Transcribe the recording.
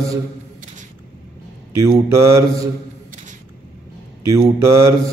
Tutors, tutors.